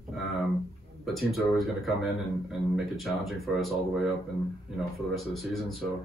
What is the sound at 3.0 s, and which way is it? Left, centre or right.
Speech, centre.